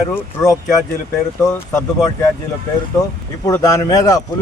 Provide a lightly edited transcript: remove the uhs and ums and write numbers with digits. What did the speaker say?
True-up ఛార్జీల పేరుతో, సర్దుబాటు ఛార్జీల పేరుతో ఇప్పుడు దాని మీద.